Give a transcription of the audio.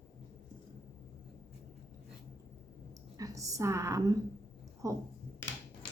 3 6